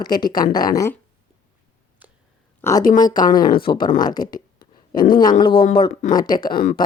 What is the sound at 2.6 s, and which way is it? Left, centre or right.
Speech, centre.